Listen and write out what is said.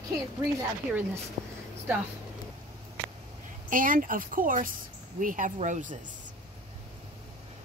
Can't breathe out here in this stuff. And of course, we have roses.